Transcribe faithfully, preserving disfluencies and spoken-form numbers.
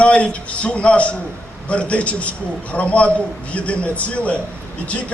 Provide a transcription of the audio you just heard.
Всю нашу Бердичівську громаду в єдине ціле і тільки.